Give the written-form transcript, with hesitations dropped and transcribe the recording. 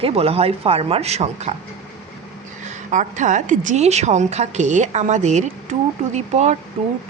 বলা হয় ফার্মার সংখ্যা। অর্থাৎ যে সংখ্যাকে আমাদের 2 to the power 2।